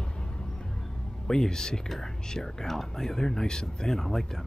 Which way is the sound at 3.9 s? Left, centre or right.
Centre.